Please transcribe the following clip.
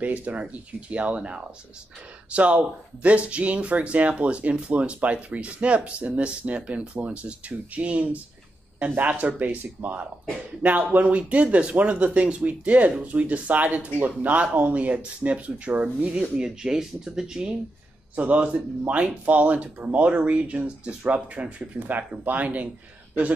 based on our eQTL analysis. So this gene, for example, is influenced by 3 SNPs, and this SNP influences 2 genes, and that's our basic model. Now, when we did this, one of the things we did was we decided to look not only at SNPs which are immediately adjacent to the gene, so those that might fall into promoter regions, disrupt transcription factor binding. There's a